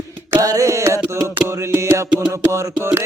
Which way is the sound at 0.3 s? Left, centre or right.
Right.